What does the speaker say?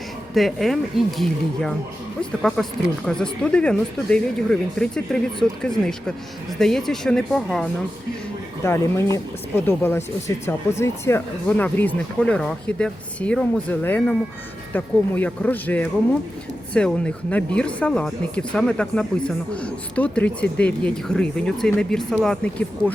ТМ Іділія. Ось така кастрюлька за 199 гривень, 33% знижка. Здається, що непогано. Далі мені сподобалась ось ця позиція. Вона в різних кольорах іде, в сірому, зеленому, в такому як рожевому. Це у них набір салатників, саме так написано. 139 гривень. Оцей набір салатників коштує.